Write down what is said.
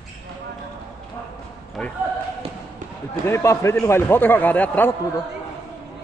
Aí. Ele podia ir pra frente, ele não vai, ele volta a jogada, aí atrasa tudo, ó.